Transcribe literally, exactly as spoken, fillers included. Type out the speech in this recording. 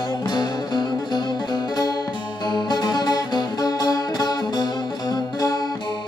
(no speech)